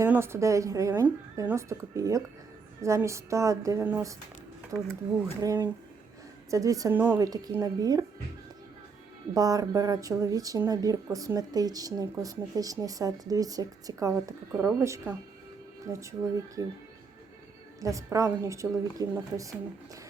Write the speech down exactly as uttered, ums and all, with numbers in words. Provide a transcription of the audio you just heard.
дев'яносто дев'ять гривень, дев'яносто копійок, замість ста дев'яноста двох гривень. Це, дивіться, новий такий набір. Барбара, чоловічий набір, косметичний, косметичний сет. Дивіться, як цікава така коробочка для чоловіків. Для справжніх чоловіків написано.